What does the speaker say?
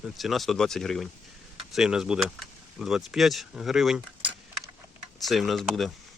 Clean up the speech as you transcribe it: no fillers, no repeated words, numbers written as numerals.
Ціна 120 гривень. Цей у нас буде 25 гривень. Цей у нас буде.